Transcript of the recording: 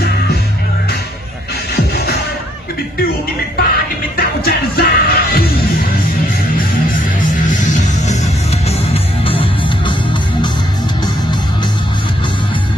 Give me fuel, give me fire, give me that which I desire.